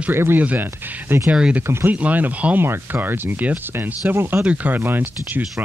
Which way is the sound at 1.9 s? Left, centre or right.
Right.